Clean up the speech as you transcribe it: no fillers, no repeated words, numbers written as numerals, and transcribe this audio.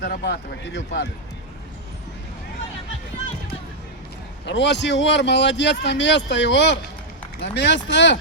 Дорабатывай, Кирилл падает. Хорош, Егор, молодец, на место, Егор. На место.